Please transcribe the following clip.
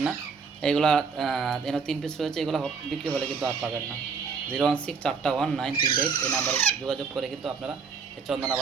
না। এগুলা এখানে 3 পিস রয়েছে, এগুলো বিক্রি হলে কিন্তু আর পাবেন না। 016411938 এই নাম্বারে যোগাযোগ করে কিন্তু আপনারা এই চন্দনা।